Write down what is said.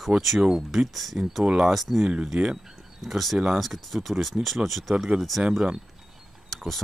Hočejo ubiti, in to lastni ljudje, kar se je lansko leto tudi uresničilo, 4. decembra, ko so.